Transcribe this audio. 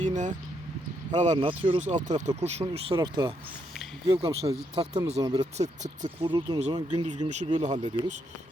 İğne aralarına atıyoruz. Alt tarafta kurşun, üst tarafta göl kamışına taktığımız zaman böyle tık tık tık vurdurduğumuz zaman gündüz gümüşü böyle hallediyoruz.